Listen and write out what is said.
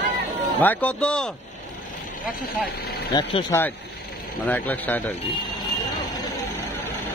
ভাই কত? 160, মানে 1,60,000 আর কি।